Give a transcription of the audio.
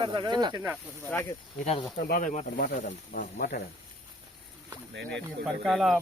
మాట్లాడండి. పరకాల.